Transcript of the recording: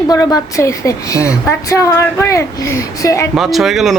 বড় বাচ্চা হয়েছে। বাচ্চা হওয়ার পরে সে এক বাচ্চা হয়ে গেল।